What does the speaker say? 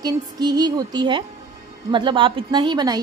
की ही होती है, मतलब आप इतना ही बनाइए।